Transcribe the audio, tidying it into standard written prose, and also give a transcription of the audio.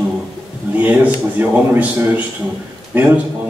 liaise with your own research, to build on.